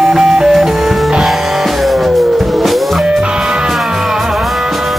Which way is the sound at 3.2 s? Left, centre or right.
Centre.